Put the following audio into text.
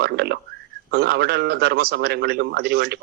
പോകാറുണ്ടല്ലോ. അവിടെയുള്ള ധർമ്മ സമരങ്ങളിലും അതിനുവേണ്ടി.